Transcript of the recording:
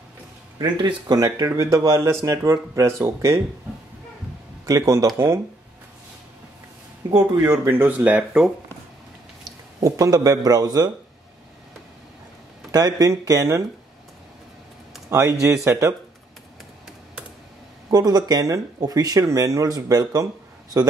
Printer is connected with the wireless network. Press OK. Click on the home. Go to your Windows laptop. Open the web browser. Type in Canon IJ setup. Go to the Canon official manuals welcome. So